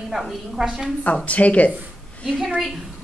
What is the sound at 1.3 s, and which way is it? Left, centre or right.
Speech, left.